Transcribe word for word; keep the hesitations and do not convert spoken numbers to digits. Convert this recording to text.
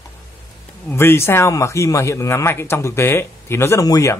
Vì sao mà khi mà hiện tượng ngắn mạch ấy, trong thực tế ấy, thì nó rất là nguy hiểm.